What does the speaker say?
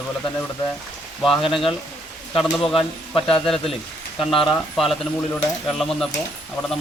അതുപോലെ തന്നെ ഇവിടുത്തെ വാഹനങ്ങൾ കടന്നു പോകാൻ പറ്റാത്ത തരത്തിൽ കണ്ണാറ പാലത്തിന് മുകളിലൂടെ വെള്ളം വന്നപ്പോൾ അവിടെ.